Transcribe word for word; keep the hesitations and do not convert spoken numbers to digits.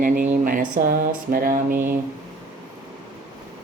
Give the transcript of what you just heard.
മനസാ സ്മരാമി.